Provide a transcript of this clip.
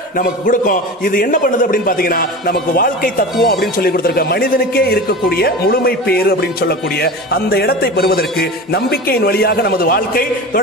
நமக்கு கொடுக்கும். இது என்ன பண்ணுது அப்படின்னு பாத்தீங்கன்னா, நமக்கு வாழ்க்கை தத்துவம் அப்படின்னு சொல்லி கொடுத்திருக்க மனிதனுக்கே இருக்கக்கூடிய முழுமை பேறு அப்படின்னு சொல்லக்கூடிய அந்த இடத்தை பெறுவதற்கு நம்பிக்கையின் வழியாக நமது வாழ்க்கை.